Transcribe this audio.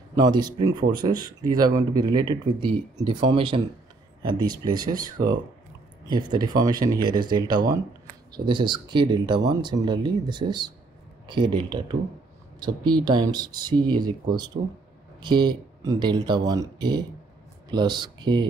Now the spring forces, these are going to be related with the deformation at these places. So if the deformation here is delta 1, so this is K delta 1, similarly this is K delta 2. So P times C is equals to K delta 1A plus K